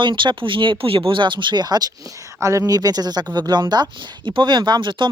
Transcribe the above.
Kończę później, bo zaraz muszę jechać, ale mniej więcej to tak wygląda. I powiem Wam, że tą